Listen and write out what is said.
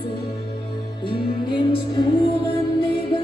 In den Spuren.